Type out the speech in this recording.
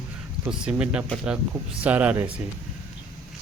તો સિમેન્ટના પતરા ખૂબ સારા રહેશે.